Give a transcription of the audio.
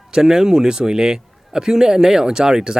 Janelle Monáe ဆိုရင်လည်းအဖြူနဲ့အနက်ရောင်အကြားတွေဒီဇို